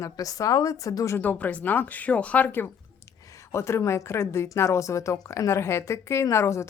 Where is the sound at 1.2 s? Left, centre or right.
Centre.